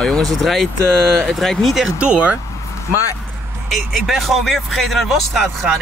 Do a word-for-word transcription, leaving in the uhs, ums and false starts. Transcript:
Nou, jongens, het rijdt, uh, het rijdt niet echt door. Maar ik, ik ben gewoon weer vergeten naar de wasstraat te gaan.